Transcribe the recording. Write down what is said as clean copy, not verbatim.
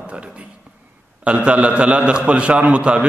تر دی. هلته الله تعالی د خپل شان مطابق.